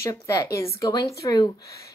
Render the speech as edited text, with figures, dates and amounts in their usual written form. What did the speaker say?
That is going through